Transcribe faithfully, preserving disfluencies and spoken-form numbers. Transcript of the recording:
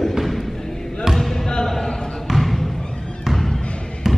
Lebih ke dalam.